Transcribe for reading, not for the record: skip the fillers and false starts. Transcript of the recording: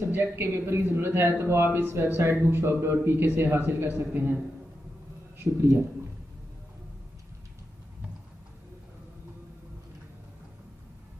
Subject के paper की ज़रूरत है तो वो आप इस वेबसाइट bookshop.pk से हासिल कर सकते हैं। शुक्रिया।